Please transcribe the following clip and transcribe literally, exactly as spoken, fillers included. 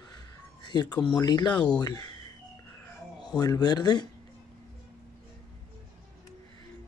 Es decir, como lila o el, o el verde.